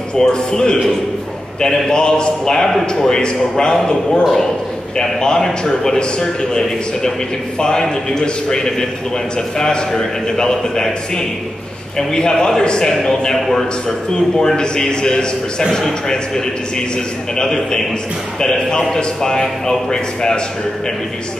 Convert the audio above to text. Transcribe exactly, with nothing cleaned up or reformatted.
For flu that involves laboratories around the world that monitor what is circulating so that we can find the newest strain of influenza faster and develop a vaccine. And we have other sentinel networks for foodborne diseases, for sexually transmitted diseases, and other things that have helped us find outbreaks faster and reduce the